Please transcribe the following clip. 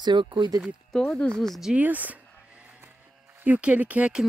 O Senhor cuida de todos os dias e o que Ele quer é que